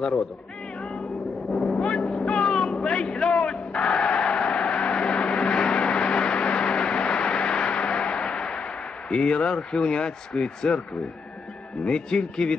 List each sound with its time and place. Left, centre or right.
1.7 s vehicle: centre
2.7 s a sound: left
4.2 s a sound: centre
4.7 s vehicle: left
9.1 s speech: centre
11.8 s speech: centre